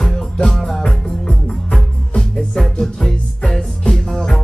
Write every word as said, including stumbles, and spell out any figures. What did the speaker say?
Dans la boue et cette tristesse qui me rend.